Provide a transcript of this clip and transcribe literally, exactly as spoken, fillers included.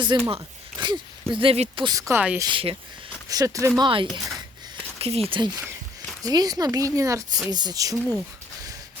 Зима не відпускає ще, ще тримає квітень. Звісно, бідні нарцизи. Чому?